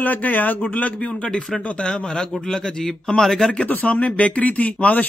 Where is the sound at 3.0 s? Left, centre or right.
Centre.